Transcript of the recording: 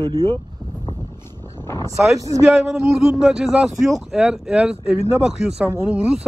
Söylüyor. Sahipsiz bir hayvanı vurduğunda cezası yok. Eğer evinde bakıyorsam onu vurursa.